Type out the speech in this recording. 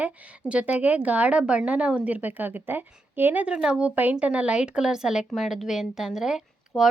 ಜೊತೆಗೆ ಗಾಢ ಬಣ್ಣನ ಹೊಂದಿರಬೇಕಾಗುತ್ತೆ. ಏನಾದರೂ ನಾವು ಪೈಂಟನ್ನು light colour select ಮಾಡಿದ್ವಿ ಅಂತಂದರೆ.